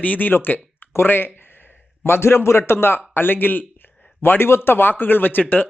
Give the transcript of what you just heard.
രീതിയിലൊക്കെ കുറേ മധുരം പുരട്ടുന്ന അല്ലെങ്കിൽ വടിവൊത്ത വാക്കുകൾ വെച്ചിട്ട്.